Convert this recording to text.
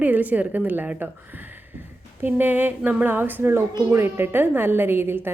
ഇതിൽ ചേർക്കുന്നില്ല കേട്ടോ. പിന്നെ നമ്മൾ ആവശ്യത്തിനുള്ള ഉപ്പും കൂടി ഇട്ടിട്ട് നല്ല രീതിയിൽ തന്നെ.